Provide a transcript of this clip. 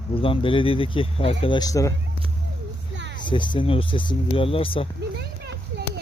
Buradan belediyedeki arkadaşlara sesleniyoruz. Sesimi duyarlarsa.